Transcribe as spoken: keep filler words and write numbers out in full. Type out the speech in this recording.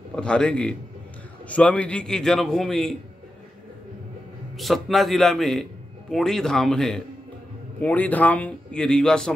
पधारेंगे। स्वामी जी की जन्मभूमि सतना जिला में पोड़ी धाम है। पोड़ी धाम ये रीवा।